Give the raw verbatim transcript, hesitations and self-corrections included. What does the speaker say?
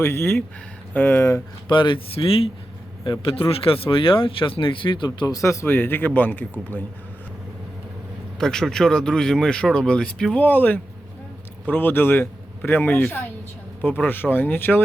Свої, е, перець свій, е, петрушка своя, часник свій, тобто все своє, тільки банки куплені. Так що вчора, друзі, ми що робили? Співали, проводили прямий ефір, Попрошайничали. Попрошайничали.